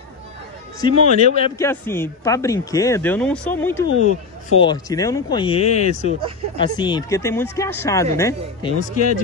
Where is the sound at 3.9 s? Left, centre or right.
Left.